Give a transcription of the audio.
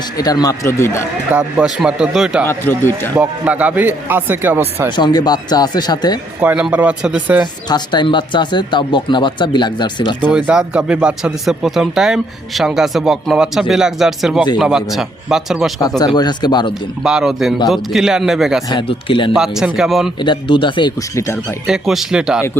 এটার মাত্র দুই দাঁত। দাঁত বয়স মাত্র দুইটা। মাত্র দুইটা। বকনা গাভী আছে কি অবস্থায়? সঙ্গে বাচ্চা আছে সাথে। কয় নাম্বার বাচ্চা দিছে? ফার্স্ট টাইম বাচ্চা আছে, তাও বকনা বাচ্চা, বিলাক জার্সি বাচ্চা। দুই দাঁত গাভী বাচ্চা দিছে প্রথম টাইম, সঙ্গে আছে বকনা বাচ্চা, বিলাক জার্সির বকনা বাচ্চা। বাচ্চার বয়স কত? বাচ্চার বয়স আজকে 12 দিন। 12 দিন। দুধ ক্লিয়ার নেবে গেছে? হ্যাঁ, দুধ ক্লিয়ার। পাচ্ছেন কেমন? এটা দুধ আছে 21 লিটার ভাই। 21 লিটার।